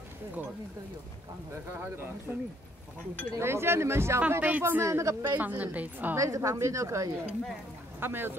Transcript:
够了。等一下，你们小费就放在那个杯子，杯子旁边就可以了。他没有。